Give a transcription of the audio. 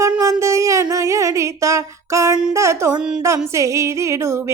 வந்து என்னை அடித்தால் கண்ட தொண்டம் செய்திடுவேன்.